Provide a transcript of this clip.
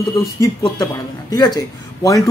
কেউ স্কিপ করতে পারবে না, ঠিক আছে? পয়েন্ট।